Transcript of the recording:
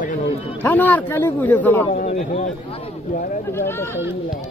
ହେନ ଆର୍ କେଲି ବୁଝୁଥିଲା।